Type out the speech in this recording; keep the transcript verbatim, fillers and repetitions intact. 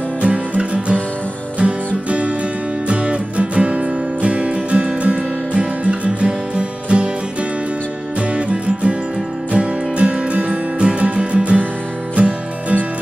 (no speech)